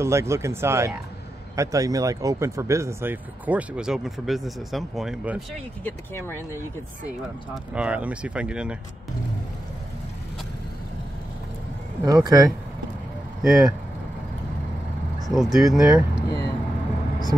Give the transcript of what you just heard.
Like look inside. Yeah. I thought you meant like open for business. Like, of course it was open for business at some point, but I'm sure you could get the camera in there. You could see what I'm talking about. All right, let me see if I can get in there. Okay. Yeah. This little dude in there. Yeah. Some